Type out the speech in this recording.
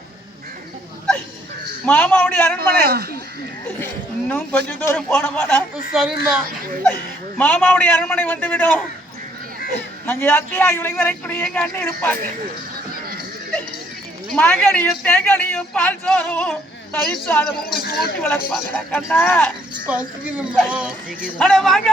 மாமாவுடைய அரண்மனை இன்னும் கொஞ்ச தூரம் போனமாடா. சரிம்மா. மாமாவுடைய அரண்மனை வந்துவிடும். அங்கே அத்தையாகி விளங்கி வரக்கூடிய எங்க அண்ணன் இருப்பாங்க. மாங்கனியும் தேங்கனியும் பால் சோறும் தயிர் சாதமும் உங்களுக்கு ஊட்டி வளர்ப்பாங்கடா கண்ணா. பசிக்குதும்மா. அட வாங்க.